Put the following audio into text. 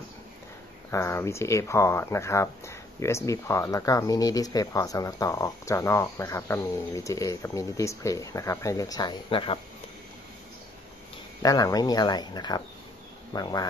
VGA port นะครับ USB port แล้วก็ mini display port สำหรับต่อออกจอนอกนะครับ ก็มี VGA กับ mini display นะครับ ให้เลือกใช้นะครับ ด้านหลังไม่มีอะไรนะครับ ว่างๆ